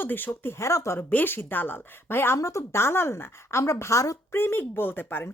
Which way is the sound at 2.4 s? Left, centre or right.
Left.